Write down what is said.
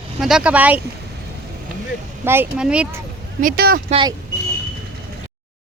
ಮದಕ್ಕ ಬಾಯ್ ಬಾಯ್. Manvith, Mithu ಬಾಯ್.